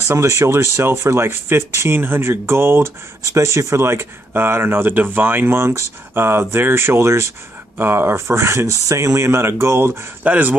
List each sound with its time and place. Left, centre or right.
0.1 s speech: right
10.2 s speech: centre